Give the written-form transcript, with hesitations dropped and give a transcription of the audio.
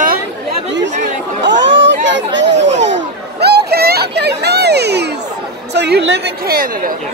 Yeah, I've been to Maryland. Oh, okay, cool. Okay, nice. So you live in Canada?